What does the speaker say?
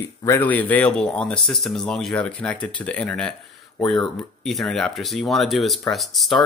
Readily available on the system as long as you have it connected to the internet or your Ethernet adapter. So you want to do is press start.